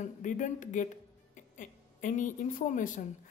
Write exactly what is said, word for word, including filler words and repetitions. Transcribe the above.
Didn't get any information.